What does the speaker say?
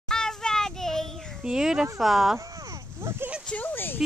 Already. Beautiful. Look at Julie.